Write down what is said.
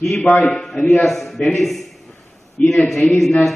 He boy alias Denis, ఈయన Chinese.